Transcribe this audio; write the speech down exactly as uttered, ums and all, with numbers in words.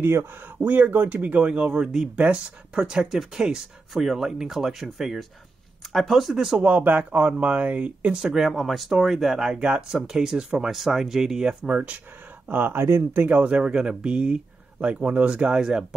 Video, we are going to be going over the best protective case for your Lightning Collection figures. I posted this a while back on my Instagram, on my story, that I got some cases for my signed J D F merch. Uh, I didn't think I was ever gonna be like one of those guys that